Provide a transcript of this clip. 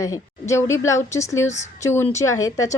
आहे. जेवढी ब्लाऊजची स्लीव्सची उंची आहे त्याच्या.